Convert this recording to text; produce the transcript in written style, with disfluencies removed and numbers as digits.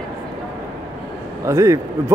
Vas-y.